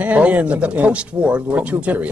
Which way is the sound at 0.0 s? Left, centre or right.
Right.